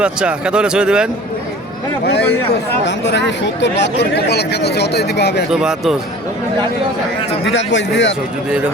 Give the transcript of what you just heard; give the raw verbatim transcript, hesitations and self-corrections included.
বাচ্চা কত হলে ছেড়ে দেবেন? ভাই, তো দাম তো রাখি সত্তর বাহাত্তর, কপাল কত আছে অতই দিবা হবে। তো বাহাত্তর। দিদাত বয়স, দিদাত। যদি।